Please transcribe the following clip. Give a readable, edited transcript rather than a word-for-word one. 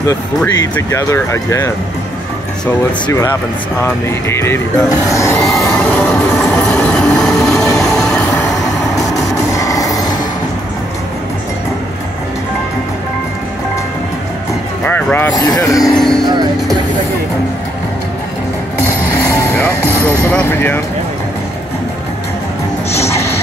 The three together again. So let's see what happens on the 880 bet. All right, Rob, you hit it. All right. Yep, fills it up again.